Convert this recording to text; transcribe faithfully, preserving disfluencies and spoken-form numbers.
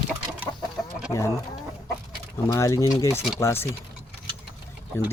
Yan. Mamahalin yan guys na klase. Yung